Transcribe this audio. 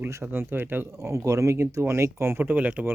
সাধারণত এটা গরমে কিন্তু অনেক কমফোর্টেবল একটা।